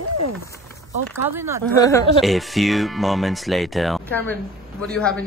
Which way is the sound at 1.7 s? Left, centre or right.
Centre.